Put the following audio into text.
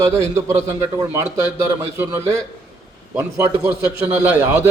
ಇದೆ. ಹಿಂದೂ ಪರ ಸಂಘಟನೆಗಳು ಮಾಡ್ತಾ ಇದ್ದಾರೆ ಮೈಸೂರಿನಲ್ಲಿ. 144 ಸೆಕ್ಷನ್ ಎಲ್ಲ ಯಾವುದೇ.